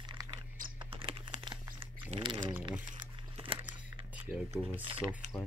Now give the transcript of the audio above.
Oh. Thiago was so funny.